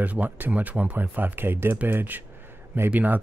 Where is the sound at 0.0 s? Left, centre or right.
Right.